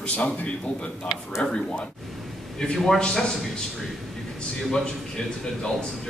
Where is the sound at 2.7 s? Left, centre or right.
Centre.